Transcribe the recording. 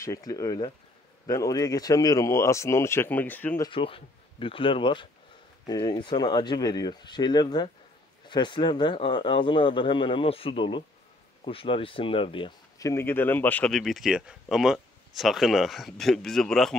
Şekli öyle. Ben oraya geçemiyorum. O aslında onu çekmek istiyorum da çok bükler var. İnsana acı veriyor. Şeyler de, fesler de ağzına kadar hemen hemen su dolu. Kuşlar içsinler diye. Şimdi gidelim başka bir bitkiye. Ama sakın ha bizi bırakma.